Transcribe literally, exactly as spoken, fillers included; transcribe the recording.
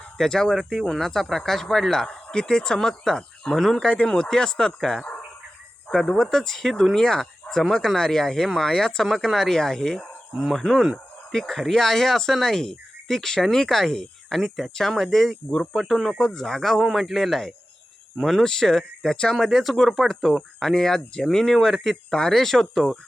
त्याच्यावरती उन्हाचा प्रकाश पडला की ते चमकतात, म्हणून काय ते मोती असतात का? तद्वतच ही दुनिया चमकणारी आहे, माया चमकणारी आहे, म्हणून ती खरी आहे असं नाही, ती क्षणिक आहे आणि त्याच्यामध्ये गुरफटू नको, जागा हो म्हटलेलं आहे. मनुष्य त्याच्यामध्येच गुरफटतो आणि या जमिनीवरती तारे शोधतो.